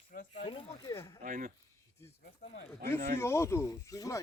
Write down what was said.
Sulu mu ki? Aynı. Dün su yoktu. Su.